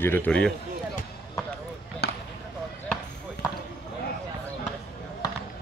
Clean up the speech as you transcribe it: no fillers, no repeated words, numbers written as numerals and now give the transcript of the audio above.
Diretoria.